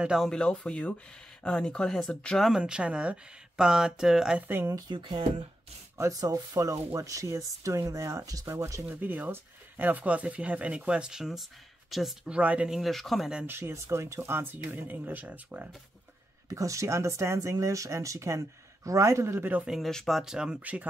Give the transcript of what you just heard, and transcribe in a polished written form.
Down below for you. Nicole has a German channel, but I think you can also follow what she is doing there just by watching the videos. And of course, if you have any questions, just write an English comment and she is going to answer you in English as well. Because she understands English and she can write a little bit of English, but she can't.